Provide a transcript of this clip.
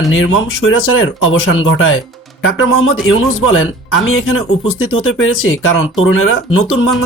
নির্মম স্বৈরাচারের অবসান ঘটায়। ডাক্তার মোহাম্মদ ইউনূস বলেন, আমি এখানে উপস্থিত হতে পেরেছি কারণ তরুণেরা নতুন।